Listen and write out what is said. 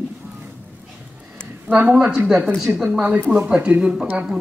Namung lajeng dateng sinten malih kula badhe nyuwun pangapunten.